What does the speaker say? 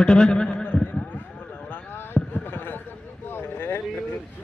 ᱨᱮ।